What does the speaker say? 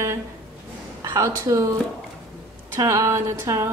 How to turn on and turn.